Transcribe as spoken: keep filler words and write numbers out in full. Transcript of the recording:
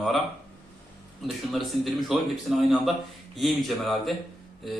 Ara. Şimdi şunları sindirmiş olayım. Hepsini aynı anda yiyemeyeceğim herhalde. Ee,